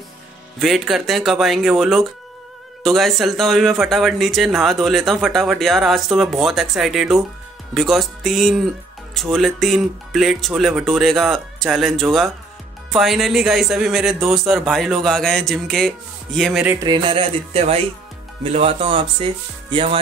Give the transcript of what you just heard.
Wait करते हैं कब आएंगे वो लोग। तो गाइस चलता हूँ अभी मैं फटाफट नीचे, नहा धो लेता हूँ फटाफट। यार आज तो मैं बहुत एक्साइटेड हूँ because तीन प्लेट छोले भटूरे का चैलेंज होगा। फाइनली गाइस अभी मेरे दोस्त और भाई लोग आ गए हैं जिम के। ये मेरे ट्रेनर है आदित्य भाई, मिलवाता हूँ आपसे। ये हमारे।